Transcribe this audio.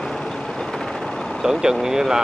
Tưởng chừng như là.